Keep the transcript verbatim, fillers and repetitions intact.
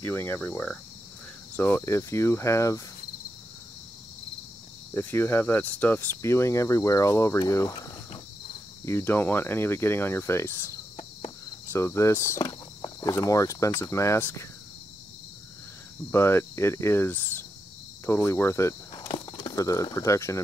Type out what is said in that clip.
Spewing everywhere. So if you have if you have that stuff spewing everywhere all over you, you don't want any of it getting on your face. So this is a more expensive mask, but it is totally worth it for the protection.